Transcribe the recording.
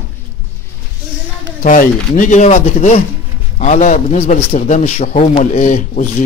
طيب نيجي بقى بعد كده على بالنسبة لاستخدام الشحوم والايه والزيوت.